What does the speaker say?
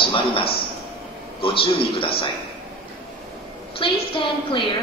閉まります。ご注意ください。 Please stand clear.